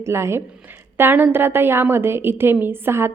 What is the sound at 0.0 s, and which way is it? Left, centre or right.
A woman's voice, right.